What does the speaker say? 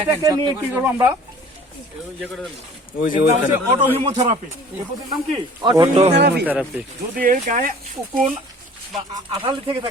এটাকে নিয়ে কি করবো আমরা? ওই যে ওইখানে। অটো হিমোথেরাপি। এর নাম কি? অটো হিমোথেরাপি। যদি এর গায়ে উকুন বা আঠালি থেকে থাকে।